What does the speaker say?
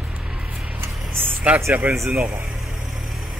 Stacja benzynowa.